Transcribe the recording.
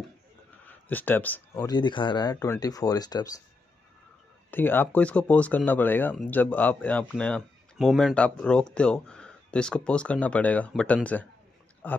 Steps और ये दिखा रहा है 24 स्टेप्स। ठीक है, आपको इसको पॉज करना पड़ेगा। जब आप अपने मूवमेंट आप रोकते हो तो इसको पॉज करना पड़ेगा बटन से। आप।